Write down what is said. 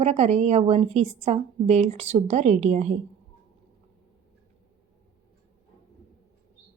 प्रकारे या one पीसचा बेल्टसुद्धा ready आहे.